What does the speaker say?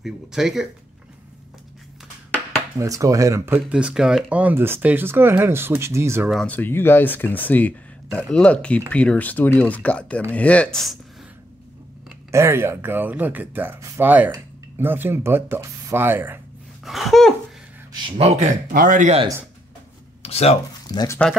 We will take it. Let's go ahead and put this guy on the stage. Let's go ahead and switch these around so you guys can see that Lucky Peter Studios got them hits. There you go. Look at that fire. Nothing but the fire. Whew. Smoking. Alrighty, guys. So, next pack.